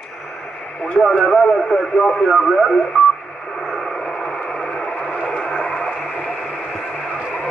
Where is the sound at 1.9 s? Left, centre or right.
Centre.